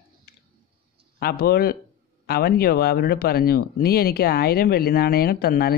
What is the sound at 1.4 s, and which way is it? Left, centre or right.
Speech, left.